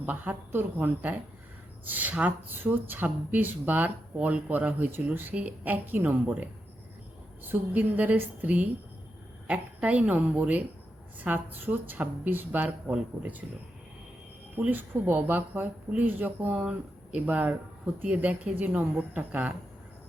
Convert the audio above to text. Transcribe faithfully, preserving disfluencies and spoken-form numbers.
বাহাত্তর ঘন্টায় সাতশো ছাব্বিশ বার কল করা হয়েছিল সেই একই নম্বরে। সুখবিন্দরের স্ত্রী একটাই নম্বরে সাতশো ছাব্বিশ বার কল করেছিল। পুলিশ খুব অবাক হয়। পুলিশ যখন এবার খতিয়ে দেখে যে নম্বরটা কার।